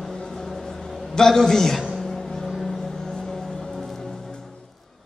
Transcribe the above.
Vado via.